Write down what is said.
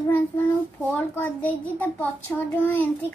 Friends ମାନେ, ମୁଁ fold କରିଦେଇଛି। ତା ପଛପଟେ ମୁଁ ଏମିତି।